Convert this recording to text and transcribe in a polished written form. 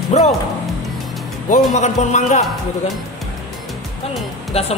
Bro, gue mau makan pohon mangga gitu kan. Kan nggak.